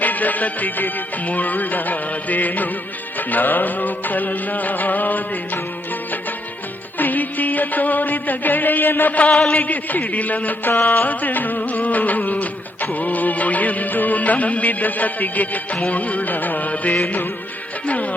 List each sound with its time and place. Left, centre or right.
0.0 s music: left
7.0 s music: left
9.3 s a man's voice: centre
9.6 s music: left
10.7 s music: left